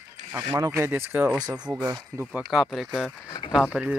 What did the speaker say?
Acum nu credeți că o să fugă după capre, că caprele